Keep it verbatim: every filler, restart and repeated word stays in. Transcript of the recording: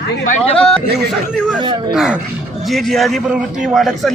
दिवसेंदिवस जी जिहादी प्रवृत्ती वाढत चालली.